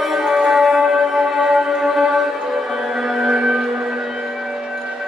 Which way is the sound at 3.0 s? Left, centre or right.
Centre.